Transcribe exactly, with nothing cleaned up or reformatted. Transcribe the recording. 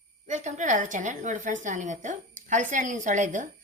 Welcome to Radha channel. ನೋಡಿ friends, ನಾನಿವತ್ತು ಹಲಸೆ ಹಣ್ಣಿನ ಸೊಳೆದು.